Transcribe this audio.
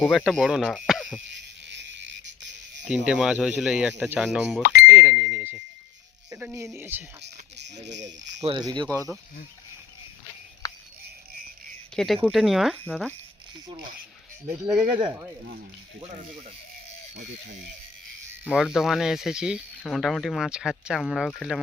খুব একটা বড় না, তিনটে মাছ হয়েছিল, এই একটা 4 নম্বর। এইটা নিয়ে নিয়েছে, এটা নিয়ে নিয়েছে। ভিডিও করো তো। কেটে কুটে নিও, হ্যাঁ দাদা। লেগে গেছে। বর্ধমানে এসেছি, মোটামুটি মাছ খাচ্ছে, আমরাও খেলে।